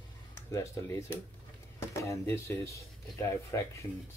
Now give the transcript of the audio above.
So that's the laser, and this is the diffraction